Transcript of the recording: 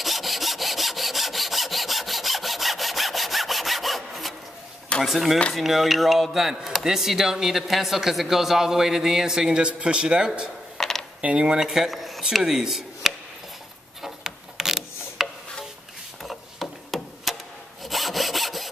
Once it moves, you know you're all done. This you don't need a pencil because it goes all the way to the end, so you can just push it out. And you want to cut two of these.